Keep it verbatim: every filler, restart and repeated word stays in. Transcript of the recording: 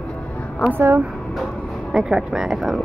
Also, I cracked my iPhone.